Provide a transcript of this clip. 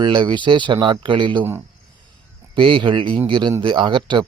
உள்ள விசேஷ நாட்களிலும் பேய்கள் இங்கிருந்து அகற்ற.